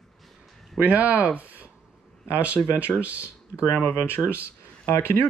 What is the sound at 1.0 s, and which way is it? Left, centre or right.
Speech, right.